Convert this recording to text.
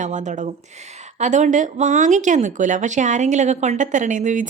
ആവാൻ തുടങ്ങും. അതുകൊണ്ട് വാങ്ങിക്കാൻ നിൽക്കില്ല, പക്ഷേ ആരെങ്കിലുമൊക്കെ കൊണ്ടുത്തരണേന്ന്.